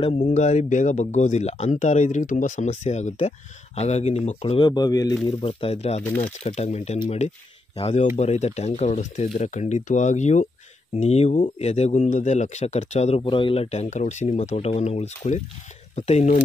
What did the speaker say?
ಮುಂಗಾರಿ ಬೇಗ ಬಗ್ಗೋದಿಲ್ಲ, ಅಂಥ ರೈತರಿಗೆ ತುಂಬ ಸಮಸ್ಯೆ ಆಗುತ್ತೆ. ಹಾಗಾಗಿ ನಿಮ್ಮ ಕೊಳವೆ ಬಾವಿಯಲ್ಲಿ ನೀರು ಬರ್ತಾಯಿದ್ದರೆ ಅದನ್ನು ಅಚ್ಚುಕಟ್ಟಾಗಿ ಮೇಂಟೈನ್ ಮಾಡಿ. ಯಾವುದೇ ಒಬ್ಬ ರೈತ ಟ್ಯಾಂಕರ್ ಓಡಿಸ್ತಾ ಇದ್ದರೆ ಖಂಡಿತವಾಗಿಯೂ ನೀವು ಎದೆಗುಂದದೆ ಲಕ್ಷ ಖರ್ಚಾದರೂ ಪರವಾಗಿಲ್ಲ, ಟ್ಯಾಂಕರ್ ಓಡಿಸಿ ನಿಮ್ಮ ತೋಟವನ್ನು ಉಳಿಸ್ಕೊಳ್ಳಿ. ಮತ್ತು ಇನ್ನೊಂದು.